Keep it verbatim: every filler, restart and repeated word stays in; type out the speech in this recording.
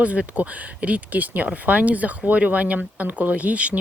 Розвитку, рідкісні орфанні захворювання, онкологічні.